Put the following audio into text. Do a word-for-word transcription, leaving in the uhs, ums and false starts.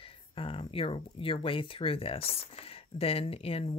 um, your, your way through this. Then in